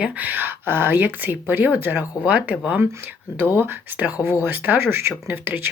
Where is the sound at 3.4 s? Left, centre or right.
Right.